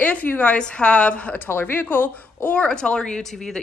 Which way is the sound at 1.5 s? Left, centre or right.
Left.